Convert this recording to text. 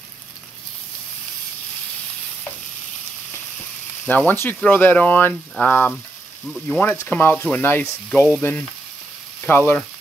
Now once you throw that on, you want it to come out to a nice golden color.